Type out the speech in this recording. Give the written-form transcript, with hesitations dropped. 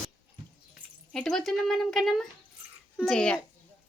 ఎటు పోతున్నాం మనం కన్నమ్మ? జయ.